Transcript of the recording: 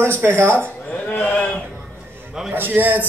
Spěchat. Další věc.